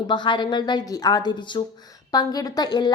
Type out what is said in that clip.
ഉപഹാരങ്ങൾ നൽകി ആദരിച്ചു. പങ്കെടുത്ത എല്ലാ